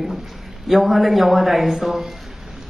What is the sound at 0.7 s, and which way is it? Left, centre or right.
A man's voice, centre.